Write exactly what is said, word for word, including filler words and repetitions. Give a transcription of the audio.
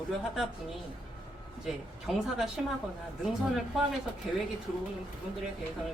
고려하다 보니 이제 경사가 심하거나 능선을 포함해서 계획이 들어오는 부분들에 대해서는.